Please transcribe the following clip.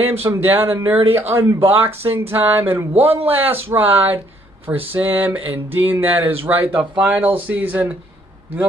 James from Down and Nerdy, unboxing time and one last ride for Sam and Dean. That is right, the final season.